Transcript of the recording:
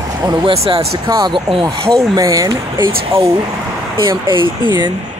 On the west side of Chicago on Homan, Homan.